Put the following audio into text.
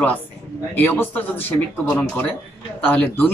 আছে, এই অবস্থায় যদি সে মৃত্যুবরণ করে তাহলে।